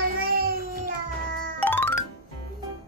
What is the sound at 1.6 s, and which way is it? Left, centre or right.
Music, centre.